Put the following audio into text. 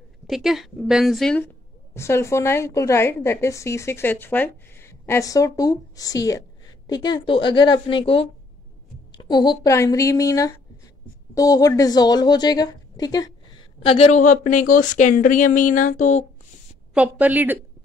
ठीक है, benzyl sulfonyl chloride, that is C6H5SO2Cl, ठीक है। तो अगर अपने को वो प्राइमरी अमीन आ तो वो डिजोल्व हो जाएगा, ठीक है। अगर वो अपने को सेकेंडरी अमीन आ तो प्रॉपरली।